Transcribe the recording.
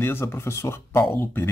Beleza, professor Paulo Pereira.